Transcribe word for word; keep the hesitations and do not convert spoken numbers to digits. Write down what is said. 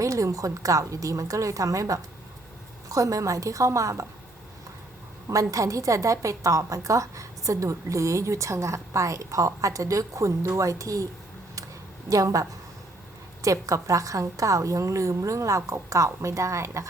ไม่ลืมคนเก่าอยู่ดี มันก็เลยทำให้แบบ คนใหม่ ๆ ที่เข้ามาแบบ มันแทนที่จะได้ไปต่อมันก็สะดุดหรือหยุดชะงักไป เพราะอาจจะด้วยคุณด้วยที่ ยังแบบ เจ็บกับรักครั้งเก่า ยังลืมเรื่องราวเก่าๆไม่ได้นะคะ